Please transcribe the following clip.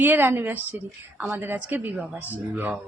বিয়ের অ্যানিভার্সারি, আমাদের আজকে বিবাহবার্ষিকী। বিবাহ।